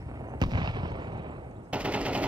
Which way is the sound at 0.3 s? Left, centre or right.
Centre.